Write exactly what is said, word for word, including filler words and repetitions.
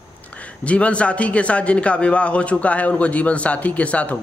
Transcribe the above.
जीवन साथी के साथ जिनका विवाह हो चुका है उनको जीवन साथी के साथ।